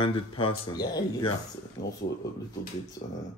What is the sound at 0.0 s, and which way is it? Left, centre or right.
Speech, centre.